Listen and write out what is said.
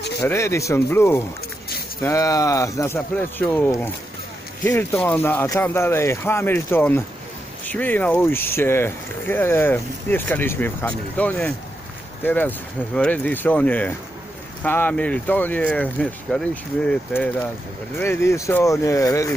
Radisson Blu. Na zapleczu Hilton, a tam dalej Hamilton. Świnoujście. Mieszkaliśmy w Hamiltonie, teraz w Radissonie. Hamiltonie mieszkaliśmy, teraz w Radissonie.